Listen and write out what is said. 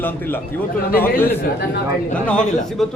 ಅಂತಿಲ್ಲ. ಇವತ್ತು ನನ್ನ ಆಫೀಸ್ ಇವತ್ತು.